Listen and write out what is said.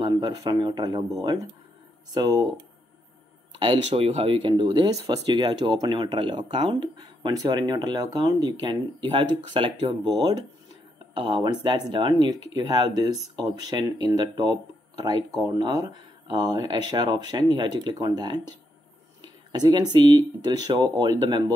Member from your Trello board. So I'll show you how you can do this. First, you have to open your Trello account. Once you are in your Trello account, you have to select your board. Once that's done, you have this option in the top right corner, a share option. You have to click on that. As you can see, it will show all the members.